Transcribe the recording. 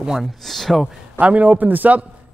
One. So I'm going to open this up.